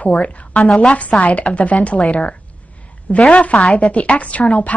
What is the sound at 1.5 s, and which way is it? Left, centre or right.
A woman's voice, left.